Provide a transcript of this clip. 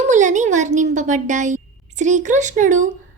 లని వర్ణింపబడ్డాయి. శ్రీకృష్ణుడు.